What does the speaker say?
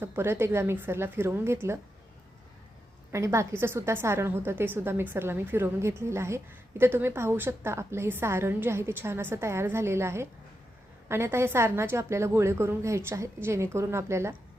परत एकदा मिक्सरला फिरवून घेतलं आणि बाकीचं सुद्धा सारण होतं ते सुद्धा मिक्सरला मी फिरवून घेतलेलं आहे. इथे तुम्ही पाहू शकता आपलं हे सारण जे आहे ते छान असं तयार झालेलं आहे. आणि आता हे सारणाचे आपल्याला गोळे करून घ्यायचे आहे, जेणेकरून आपल्याला.